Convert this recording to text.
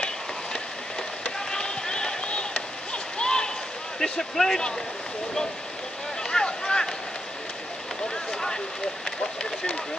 Discipline!